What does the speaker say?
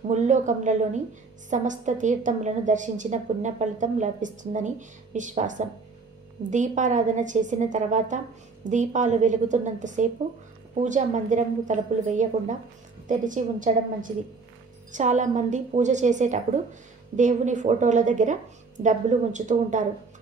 ముల్లోకములలోని సమస్త తీర్థములను దర్శించిన పుణ్య ఫలితం లభిస్తుందని విశ్వాసం. దీపారాధన చేసిన తర్వాత దీపాలు వెలుగుతున్నంతసేపు పూజా మందిరం తలుపులు వేయకుండా తెరిచి ఉంచడం మంచిది. చాలామంది పూజ చేసేటప్పుడు దేవుని ఫోటోల దగ్గర డబ్బులు ఉంచుతూ ఉంటారు.